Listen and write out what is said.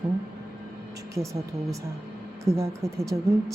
주께서 도우사 그가 그 대적을.